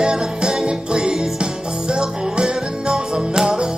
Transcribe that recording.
Anything you please. Myself already knows I'm not a